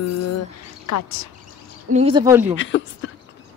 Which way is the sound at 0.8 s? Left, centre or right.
Left.